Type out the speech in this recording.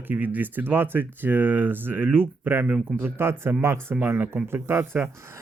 Від 220, люк, преміум комплектація, максимальна комплектація.